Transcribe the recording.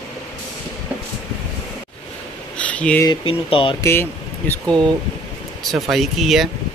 ये पिन उतार के इसको सफाई की है।